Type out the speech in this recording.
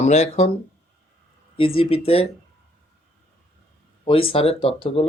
আমরা এখন ইজিপিতে ওই স্যারের তথ্যগুলো।